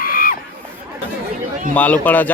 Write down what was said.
Malupara.